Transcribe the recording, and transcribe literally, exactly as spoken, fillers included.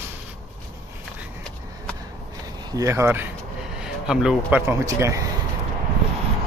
ये और हम लोग ऊपर पहुंच गए।